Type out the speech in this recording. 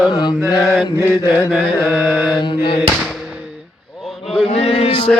Nenni de nenni. Onun.